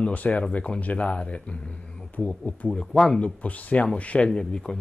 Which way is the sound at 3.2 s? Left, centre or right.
Left.